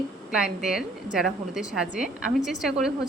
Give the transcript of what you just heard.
ক্লায়েন্টদের যারা হলুদে সাজে, আমি চেষ্টা করি।